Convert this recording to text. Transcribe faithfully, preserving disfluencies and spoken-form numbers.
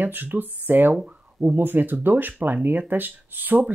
Do céu, o movimento dos planetas sobre